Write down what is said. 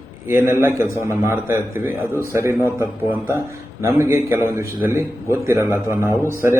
ಏನೆಲ್ಲ ಕೆಲಸವನ್ನು ಮಾಡ್ತಾ ಇರ್ತೀವಿ, ಅದು ಸರಿನೋ ತಪ್ಪು ಅಂತ ನಮಗೆ ಕೆಲವೊಂದು ವಿಷಯದಲ್ಲಿ ಗೊತ್ತಿರಲ್ಲ ಅಥವಾ ನಾವು ಸರಿ.